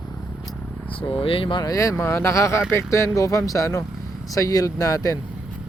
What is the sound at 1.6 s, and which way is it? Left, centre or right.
Speech, left.